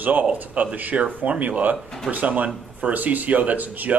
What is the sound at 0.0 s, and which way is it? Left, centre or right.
Speech, right.